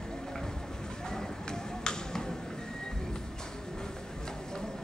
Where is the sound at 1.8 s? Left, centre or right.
Left.